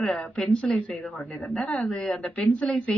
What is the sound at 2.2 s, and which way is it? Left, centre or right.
Speech, left.